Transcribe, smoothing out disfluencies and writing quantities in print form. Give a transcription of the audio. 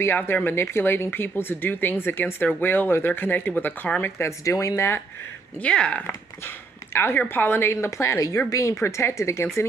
Be out there manipulating people to do things against their will, or they're connected with a karmic that's doing that. Yeah. Out here pollinating the planet. You're being protected against any